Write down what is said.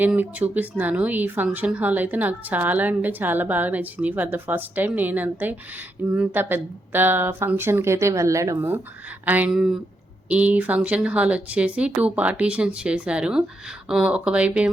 నేను మీకు చూపిస్తున్నాను. ఈ ఫంక్షన్ హాల్ అయితే నాకు చాలా అంటే చాలా బాగా నచ్చింది. For the first time నేనంతే ఇంత పెద్ద ఫంక్షన్కి అయితే వెళ్ళడము. అండ్ ఈ ఫంక్షన్ హాల్ వచ్చేసి 2 పార్టీషన్స్ చేశారు. ఒకవైపు.